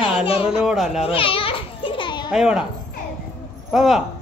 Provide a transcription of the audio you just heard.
അലറലോട് അലറ. അയ്യോടാ വാ വാ.